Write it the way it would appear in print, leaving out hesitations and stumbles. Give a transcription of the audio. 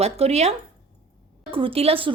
करूया. कृतीला.